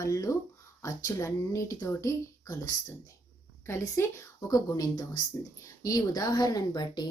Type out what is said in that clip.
హల్లు అచ్చులన్నిటితోటి కలుస్తుంది, కలిసి ఒక గుణింతం వస్తుంది. ఈ ఉదాహరణను బట్టి.